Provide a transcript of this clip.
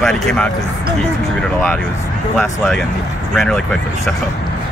Glad he came out because he contributed a lot. He was last leg and ran really quickly, so.